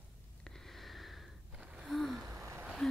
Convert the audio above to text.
Oh,